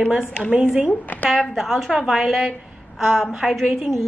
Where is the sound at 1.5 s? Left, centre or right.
Centre.